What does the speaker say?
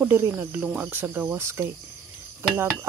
Ko diri naglungag sa gawas kay kalag.